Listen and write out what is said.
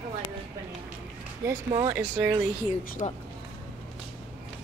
This mall is literally huge. Look.